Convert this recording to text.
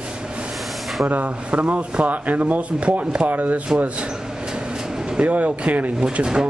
But for the most part, and the most important part of this was the oil canning, which is gone.